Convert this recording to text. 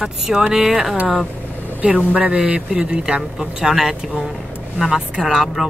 Azione per un breve periodo di tempo, cioè non è tipo una maschera labbra.